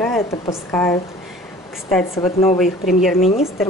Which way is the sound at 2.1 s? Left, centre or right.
Centre.